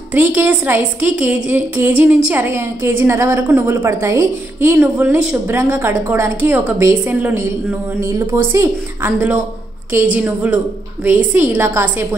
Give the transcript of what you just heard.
3 kgs రైస్కి KG నుంచి అర కేజీన్నర వరకు నువ్వులు పడతాయి. ఈ నువ్వుల్ని శుభ్రంగా కడుక్కోవడానికి ఒక బేసిన్లో నీళ్లు పోసి అందులో కేజీ నువ్వులు వేసి ఇలా కాసేపు.